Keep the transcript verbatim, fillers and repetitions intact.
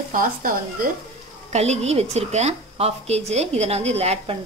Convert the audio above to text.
Pasta வந்து கழுகி வச்சுருக்கேன் half KG. இதை நான் வந்து இதில் ஆட் பண்ணுறேன்.